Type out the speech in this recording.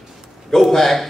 Go Pack.